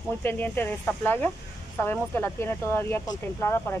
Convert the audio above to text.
Muy pendiente de esta playa, sabemos que la tiene todavía contemplada para